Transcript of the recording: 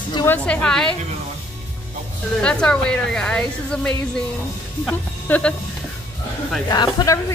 Do you want to say hi? That's our waiter, guys. He's amazing. Yeah, put everything.